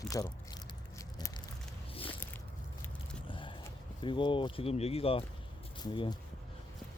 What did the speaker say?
진짜로. 예. 그리고 지금 여기가 여기.